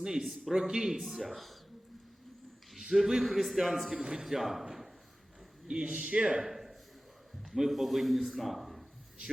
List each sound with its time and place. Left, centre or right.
0.0 s speech: centre
0.3 s a man's voice: centre
0.5 s speech: centre
3.2 s a man's voice: centre
5.6 s speech: right
6.4 s a sound: centre
7.5 s a man's voice: centre